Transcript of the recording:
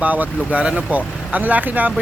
Bawat lugar. Ano po? Ang lucky number